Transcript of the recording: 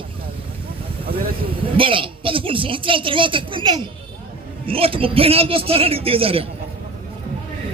ఇవాళ 11 సంవత్సరాల తర్వాత ఎక్కడున్నాం? 134వ స్థానానికి దిగజారాం.